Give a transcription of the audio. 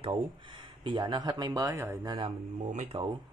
Cũ. Bây giờ nó hết máy mới rồi nên là mình mua máy cũ.